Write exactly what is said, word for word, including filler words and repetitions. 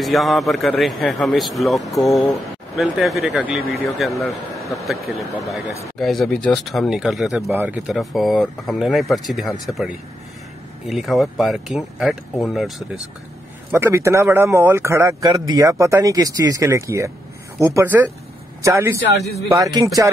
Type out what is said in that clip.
यहाँ पर कर रहे हैं हम इस व्लॉग को, मिलते हैं फिर एक अगली वीडियो के अंदर, तब तक के लिए bye bye guys. Guys अभी जस्ट हम निकल रहे थे बाहर की तरफ और हमने ना ये पर्ची ध्यान से पढ़ी, ये लिखा हुआ है parking at owners risk. मतलब इतना बड़ा मॉल खड़ा कर दिया, पता नहीं किस चीज के लिए किया है। ऊपर से चालीस पार्किंग चार्जेस।